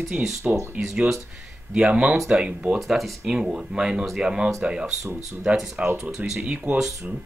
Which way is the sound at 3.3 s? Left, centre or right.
Centre.